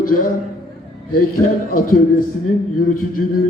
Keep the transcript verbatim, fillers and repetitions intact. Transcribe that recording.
Hoca heykel atölyesinin yürütücülüğünü.